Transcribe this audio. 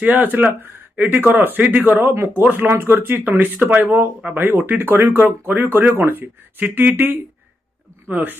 ସିଏ ଆସିଲା, ଏଇଠି କର, ସେଇଠି କର, ମୁଁ କୋର୍ସ ଲଞ୍ଚ କରିଛି, ତମେ ନିଶ୍ଚିତ ପାଇବ। ଭାଇ, OTET କରିବି କରିବି କରିବ କ'ଣ? ସେ CTET।